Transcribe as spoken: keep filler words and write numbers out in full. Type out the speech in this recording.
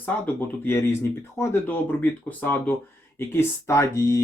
Саду, бо тут є різні підходи до обробітку саду, якісь стадії.